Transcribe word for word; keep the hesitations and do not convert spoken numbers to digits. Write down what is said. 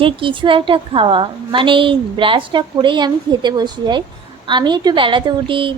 যে কিছু একটা খাওয়া, মানে এই ব্রাশটা করেই আমি খেতে বসে যাই। আমি একটু বেলাতে উঠি।